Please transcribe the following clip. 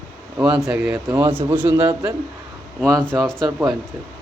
ও আনছে এক জায়গাতে, ও আনছে বসুন্ধরাতে, ও আনছে অস্টার পয়েন্টে।